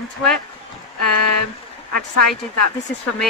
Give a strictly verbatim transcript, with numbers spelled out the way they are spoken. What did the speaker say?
To it. Um, I decided that this is for me.